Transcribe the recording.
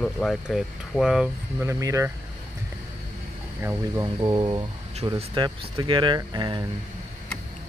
Look like a 12 millimeter, and we're gonna go through the steps together and